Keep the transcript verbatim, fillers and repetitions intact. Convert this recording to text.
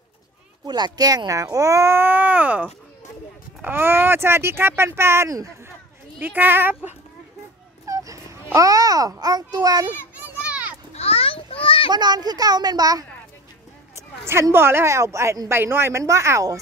กูละแกล้งอ่ะ โอ้ โอ้ สวัสดีครับปันปัน ดีครับ โอ้อองตวน บ่นอนคือเก่าแม่นบ่ ฉันบอกแล้วให้เอาใบน้อยมันบ่เอา